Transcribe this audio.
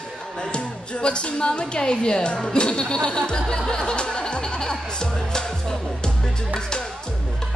What your mama gave you.